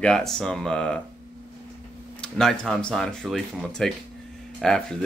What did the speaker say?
Got some nighttime sinus relief I'm gonna take after this.